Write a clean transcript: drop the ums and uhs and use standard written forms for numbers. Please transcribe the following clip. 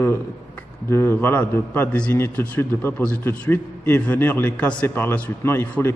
voilà, de pas désigner tout de suite, de ne pas poser tout de suite et venir les casser par la suite. Non, il faut les